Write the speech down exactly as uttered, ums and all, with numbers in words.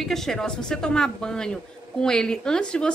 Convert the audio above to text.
Fica cheirosa. Se você tomar banho com ele antes de você